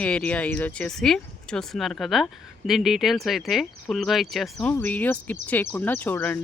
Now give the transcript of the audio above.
Area ఇది వచ్చేసి చూస్తున్నారు కదా. దీని డీటెయిల్స్ అయితే ఫుల్గా ఇచ్చేస్తాం, వీడియో స్కిప్ చేయకుండా చూడండి.